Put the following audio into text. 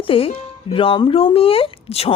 রমরমিয়ে।